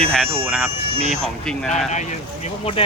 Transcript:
ที่แท้ทรูนะครับ มีของจริงนะฮะ ได้เยอะมีพวกมดแด